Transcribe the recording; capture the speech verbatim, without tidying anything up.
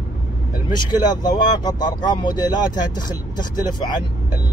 المشكلة الضواغط أرقام موديلاتها تختلف عن.